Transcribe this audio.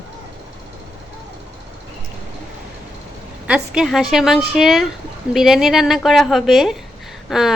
আজকে হাঁসের মাংসের বিরিয়ানি রান্না করা হবে।